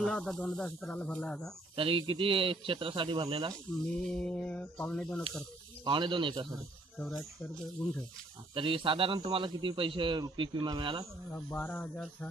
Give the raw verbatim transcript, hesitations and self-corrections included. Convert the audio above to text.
भरला होता, दोन हजार सतराला भरला होता. तरी किती क्षेत्रासाठी भरलेला? मी पावणे दोन एकर. पावणे दोन एकरसाठी. चौऱ्याहत्तर गुंठे. तरी साधारण तुम्हाला किती पैसे पीक विमा मिळाला? अं, बारा हजार सहा.